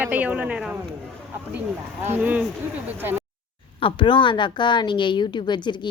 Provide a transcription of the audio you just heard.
எவ்வளோ நேரம் ஆகும்? அப்படிங்களா? YouTube channel. அப்புறம் அந்த அக்கா, நீங்கள் யூடியூப்.